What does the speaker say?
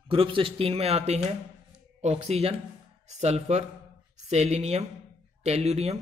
Group 16 में आते हैं oxygen, sulphur, selenium, tellurium.